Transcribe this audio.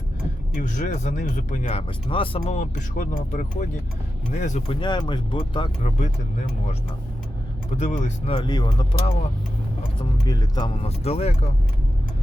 І вже за ним зупиняємось. На самому пішохідному переході не зупиняємось, бо так робити не можна. Подивились наліво, направо, автомобілі там у нас далеко.